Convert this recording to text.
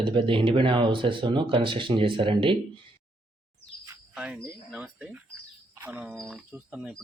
పెద్ద పెద్ద independent houses construction చేశారండి. హాయ్ అండి, నమస్తే. మనం చూస్తున్న ఇప్పుడు.